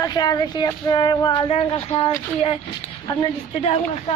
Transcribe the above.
ख्याल रखिए, अपने वालदैन का ख्याल रखिए, अपने रिश्तेदारों का।